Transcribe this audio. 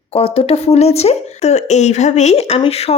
কতটা ফুলেছে। তো এইভাবেই আমি সব।